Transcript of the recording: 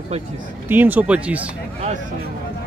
325।